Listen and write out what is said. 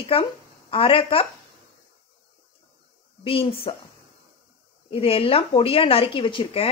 அரை cup beans. இது எல்லாம் பொடியாக நறுக்கி வச்சிருக்கேன்.